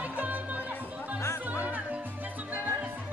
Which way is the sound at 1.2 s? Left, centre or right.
Left.